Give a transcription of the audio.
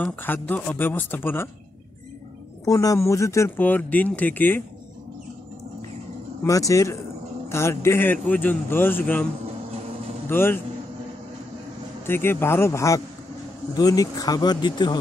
খাদ্য ও ব্যবস্থাপনা। পোনা মজুতের পর দিন থেকে মাছের তার দেহের ওজন 10 গ্রাম 10 থেকে 12 ভাগ দৈনিক খাবার দিতে হবে।